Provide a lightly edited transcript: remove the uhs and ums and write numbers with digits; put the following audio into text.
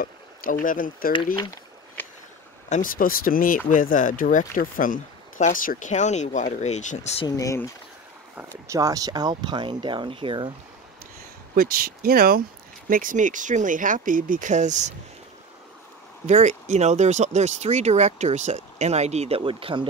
11:30. I'm supposed to meet with a director from Placer County Water Agency named Josh Alpine down here, which, you know, makes me extremely happy because you know, there's three directors at NID that would come.